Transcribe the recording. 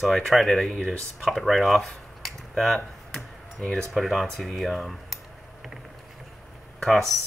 So I tried it. You just pop it right off like that, and you just put it onto the Khaas